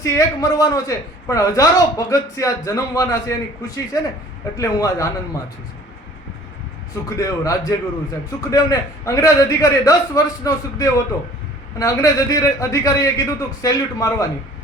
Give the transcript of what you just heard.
એક મરવાનો છે, પણ હજારો ભગતસિંહ આજ જન્મવાના છે, એની ખુશી છે ને, એટલે હું આજ આનંદમાં છું. સુખદેવ રાજ્યગુરુ સાહેબ. સુખદેવને અંગ્રેજ અધિકારી, 10 વર્ષનો સુખદેવ હતો અને અંગ્રેજ અધિકારીએ કીધું હતું સેલ્યુટ મારવાની.